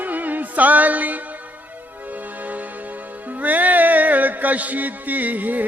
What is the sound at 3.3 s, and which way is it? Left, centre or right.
Music, right.